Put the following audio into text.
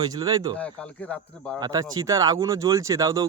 হয়েছিল, তাই তো? হ্যাঁ, কালকে রাত্রে 12টা। আর তার চিতার আগুনও জ্বলছে দাউ দাউ।